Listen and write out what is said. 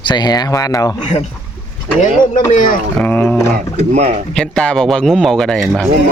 ใส่แหว่านเอา แหงมน้ำเนี่ย อ๋อ ขึ้นมา เห็นตาบอกว่างุ้มเอาก็ได้เห็นบ่ครับ งม